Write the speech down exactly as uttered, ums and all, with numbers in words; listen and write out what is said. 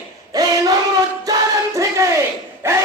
এই নমরুদ জালেম থেকে। এই।